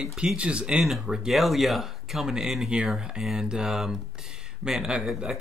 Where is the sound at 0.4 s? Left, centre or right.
Centre.